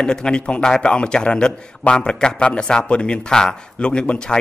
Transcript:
នៅថ្ងៃនេះផងដែរ ព្រះអង្គម្ចាស់រ៉ានិតបានប្រកាសប្រាប់អ្នកសារព័ត៌មានថា លោកញឹកប៊ុនឆៃ។